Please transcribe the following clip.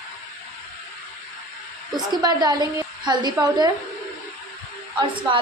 उसके बाद डालेंगे हल्दी पाउडर और स्वाद।